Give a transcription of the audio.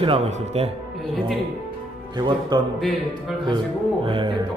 하고 있을 때 예, 애들이 배웠던 네, 그걸 가지고 할 때.